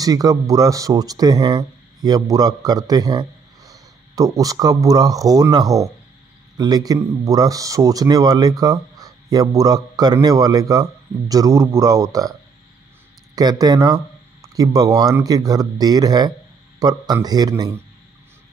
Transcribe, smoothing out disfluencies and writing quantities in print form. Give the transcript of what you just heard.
किसी का बुरा सोचते हैं या बुरा करते हैं तो उसका बुरा हो ना हो, लेकिन बुरा सोचने वाले का या बुरा करने वाले का ज़रूर बुरा होता है। कहते हैं ना कि भगवान के घर देर है पर अंधेर नहीं।